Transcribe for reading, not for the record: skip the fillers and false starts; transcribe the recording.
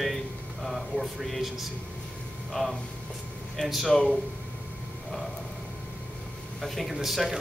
Or free agency. And so I think in the second